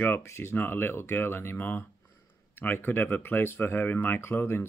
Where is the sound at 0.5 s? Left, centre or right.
Left.